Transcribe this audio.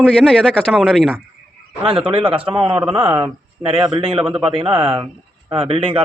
உங்களுக்கு என்ன எதை கஷ்டமாக உணர்றீங்கண்ணா? ஆனால் இந்த தொழிலில் கஷ்டமாக உணர்றதுன்னா நிறையா பில்டிங்கில் வந்து பார்த்தீங்கன்னா பில்டிங்.